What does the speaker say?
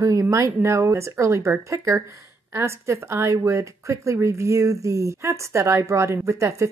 who you might know as Early Bird Picker, asked if I would quickly review the hats that I brought in with that